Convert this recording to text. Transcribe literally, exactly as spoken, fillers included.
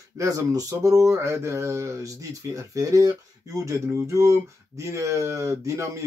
لازم نصبروا، عاد جديد في الفريق، يوجد نجوم، dynamique.